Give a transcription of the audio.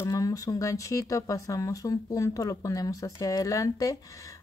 Tomamos un ganchito, pasamos un punto, lo ponemos hacia adelante.